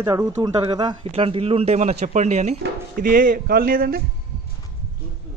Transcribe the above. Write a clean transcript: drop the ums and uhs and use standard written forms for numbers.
అడుగుతూ ఉంటారు కదా, ఇట్లాంటి ఇల్లు ఉంటే ఏమన్నా చెప్పండి అని. ఇది ఏ కాలనీ ఏదండి?